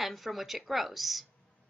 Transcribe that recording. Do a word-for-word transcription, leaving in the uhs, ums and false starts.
From which it grows.